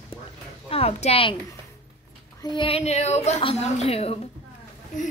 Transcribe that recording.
Oh, dang. You're a noob. I'm a noob.